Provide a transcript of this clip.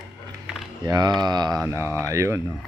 Yan, ayun. Oh.